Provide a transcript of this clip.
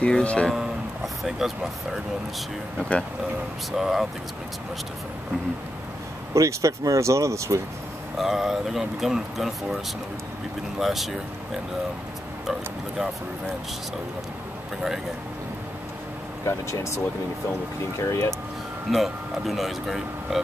Years? I think that was my third one this year. Okay. So I don't think it's been too much different. Mm-hmm. What do you expect from Arizona this week? They're going to be gunning for us. You know, we beat them last year, and they're going to be looking out for revenge. So we have to bring our A game. Gotten a chance to look at any film of Ka'Deem Carey yet? No, I do know he's a great